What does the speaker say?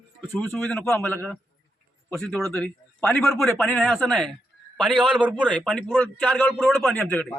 सुविधा नको आम्हाला का वशील तेवढं तरी. पाणी भरपूर आहे, पाणी नाही असं नाही, पाणी गावाला भरपूर आहे, पाणी पुरवठ चार गावाला पुरवठं पाणी आमच्याकडे.